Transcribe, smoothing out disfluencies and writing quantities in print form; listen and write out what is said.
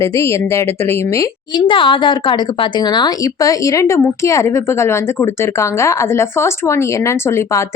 எந்த இடத்துலையுமே. இந்த ஆதார் கார்டுக்கு பார்த்தீங்கன்னா இப்போ இரண்டு முக்கிய அறிவிப்புகள் வந்து கொடுத்துருக்காங்க. அதில் ஃபர்ஸ்ட் ஒன் என்னன்னு சொல்லி.